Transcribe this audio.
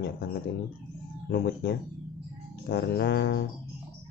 Banyak banget ini lumutnya karena.